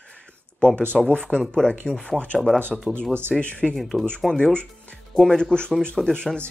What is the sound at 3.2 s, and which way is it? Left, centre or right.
Speech, left.